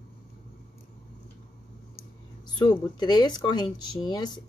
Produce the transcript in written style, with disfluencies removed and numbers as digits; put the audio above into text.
Subo 3 correntinhas.